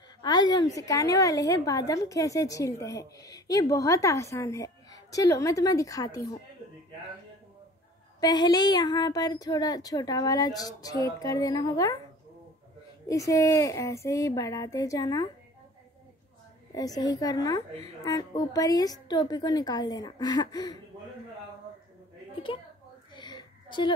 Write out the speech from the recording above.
आज हम सिखाने वाले हैं बादाम कैसे छीलते हैं। ये बहुत आसान है, चलो मैं तुम्हें दिखाती हूँ। पहले यहाँ पर थोड़ा छोटा वाला छेद कर देना होगा, इसे ऐसे ही बढ़ाते जाना, ऐसे ही करना एंड ऊपर इस टोपी को निकाल देना। ठीक है, चलो।